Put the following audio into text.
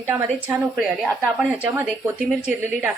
मिनिटामध्ये छान उकळी आली. आता आपण ह्याच्यामध्ये कोथिंबीर चिरलेली.